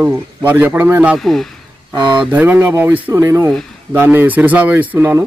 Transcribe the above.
వారు చెప్పడమే నాకు దైవంగా భావిస్తూ నేను దాన్ని శిరసావహిస్తున్నాను.